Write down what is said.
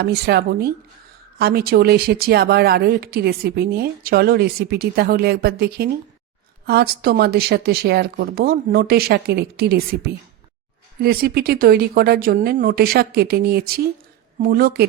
আমি শ্রাবণী। আমি চলে এসেছি আবার আরও একটি রেসিপি নিয়ে। চলো রেসিপিটি তাহলে একবার দেখে নিই। আজ তোমাদের সাথে শেয়ার করব নোটে শাকের একটি রেসিপি। রেসিপিটি তৈরি করার জন্য নোটে শাক কেটে নিয়েছি, মূলো কেটে।